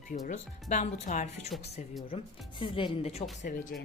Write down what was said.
Yapıyoruz. Ben bu tarifi çok seviyorum. Sizlerin de çok seveceğine